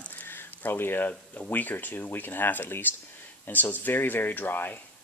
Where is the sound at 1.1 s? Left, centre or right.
Left.